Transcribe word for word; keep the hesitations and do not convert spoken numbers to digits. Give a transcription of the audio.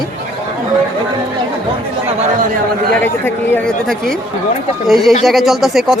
আগাইতে থাকি, আগাইতে থাকি। এই যে এই জায়গায় চলতেছে।